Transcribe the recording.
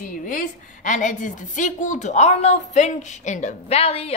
Series, and it is the sequel to Arlo Finch in the Valley